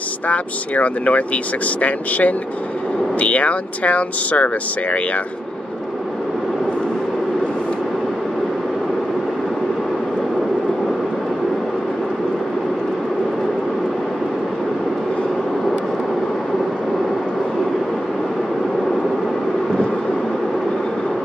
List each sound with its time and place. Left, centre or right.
0.3 s speech: left